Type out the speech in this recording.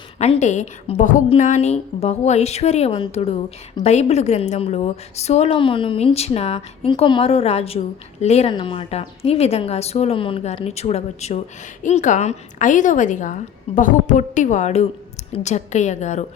అంటే బహుజ్ఞాని, బహు ఐశ్వర్యవంతుడు. బైబిల్ గ్రంథంలో సొలొమోను మించిన ఇంకో మరో రాజు లేరన్నమాట. ఈ విధంగా సొలొమోను గారిని చూడవచ్చు. ఇంకా ఐదవదిగా బహుపొట్టివాడు జక్కయ్య గారు.